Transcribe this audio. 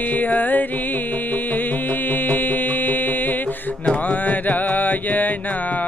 Hari Narayana.